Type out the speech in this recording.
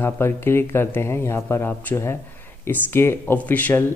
यहाँ पर क्लिक करते हैं, यहाँ पर आप जो है इसके ऑफिशियल।